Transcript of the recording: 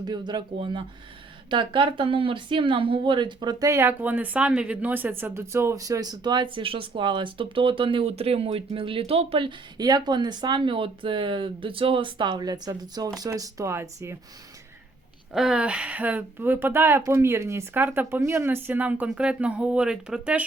Зубів дракона. Так, карта номер 7 нам говорить про те, як вони самі відносяться до цього всієї ситуації, що склалась. Тобто, от вони утримують Мелітополь, і як вони самі от до цього ставляться, до цього всієї ситуації. Випадає помірність. Карта помірності нам конкретно говорить про те,